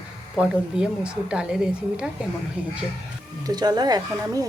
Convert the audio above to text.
পটল দিয়ে মুসুর ডালের রেসিপিটা কেমন হয়েছে। তো চলো এখন আমি।